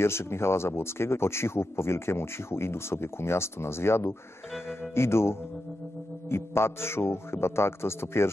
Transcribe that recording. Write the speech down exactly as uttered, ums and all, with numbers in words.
Wierszyk Michała Zabłockiego. Po cichu, po wielkiemu cichu idu sobie ku miastu na zwiadu. Idu i patrzu, chyba tak, to jest to pierwsze.